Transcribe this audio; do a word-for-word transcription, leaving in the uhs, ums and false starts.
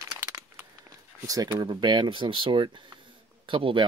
Looks like a rubber band of some sort. A couple of